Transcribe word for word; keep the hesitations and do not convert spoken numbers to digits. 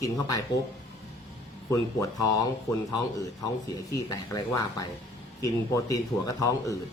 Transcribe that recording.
กินเข้าไปปุ๊บ คุณปวดท้อง คุณท้องอืดท้องเสียขี้แตกอะไรก็ว่าไป กินโปรตีนถั่วก็ท้องอืด